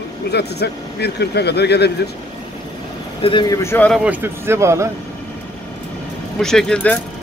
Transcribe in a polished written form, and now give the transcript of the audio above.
Uzatırsak 1.40'a kadar gelebilir. Dediğim gibi şu ara boşluk size bağlı. Bu şekilde.